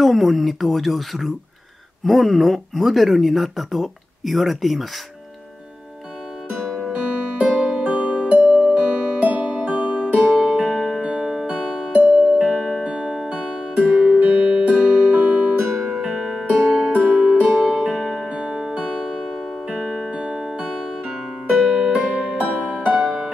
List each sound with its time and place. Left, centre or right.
0.0 s speech: centre
6.9 s music: right
8.7 s music: right; by 11.1 s centre
11.1 s music: centre
16.0 s music: centre
17.7 s music: centre
18.3 s music: centre
22.1 s music: right
23.0 s music: centre